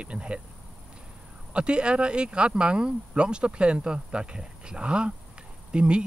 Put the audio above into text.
5,5. Og det er der ikke ret mange blomsterplanter, der kan klare. Det meste.